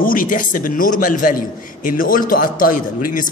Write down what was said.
ضروري تحسب ال normal value اللي قلته على ال tidal.